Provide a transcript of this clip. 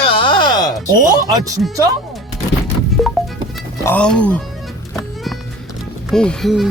어? 아, 진짜? 아우.